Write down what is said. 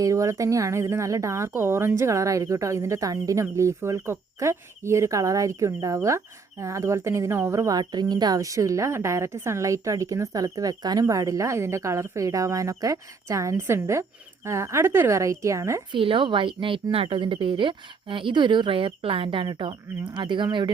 പേര് പോലെ തന്നെയാണ് ഇതിന് നല്ല ഡാർക്ക് ഓറഞ്ച് കളറായിരിക്കും കേട്ടോ. ഇതിന്റെ തണ്ടിനും ലീഫുകൾക്കൊക്കെ ഈ ഒരു കളറായിരിക്കും ഉണ്ടാവുക. അതുപോലെ തന്നെ ഇതിന് ഓവർ വാട്ടറിങ്ങിന്റെ ആവശ്യമില്ല. ഡയറക്റ്റ് സൺലൈറ്റ് അടിക്കുന്ന സ്ഥലത്ത് വെക്കാനും പാടില്ല. ഇതിന്റെ കളർ ഫെയ്ഡ് ആവാനൊക്കെ ചാൻസ് ഉണ്ട്. അടുത്തൊരു വെറൈറ്റിയാണ് Philo white night എന്നാട്ടോ ഇതിന്റെ പേര്. ഇതൊരു റെയർ പ്ലാന്റ് ആണ് കേട്ടോ. അധികം എവിടെ